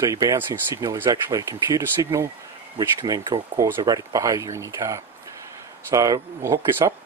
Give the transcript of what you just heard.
Debouncing signal is actually a computer signal, which can then cause erratic behaviour in your car. So we'll hook this up